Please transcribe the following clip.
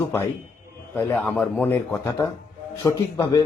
পাই, তাহলে আমার মনের কথাটা সঠিকভাবে।